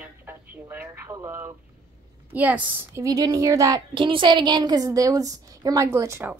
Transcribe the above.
Hello. Yes, if you didn't hear that, can you say it again? Because your mic glitched out.